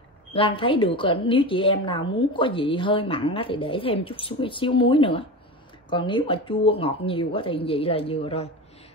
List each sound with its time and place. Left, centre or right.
0.3 s a woman's voice: centre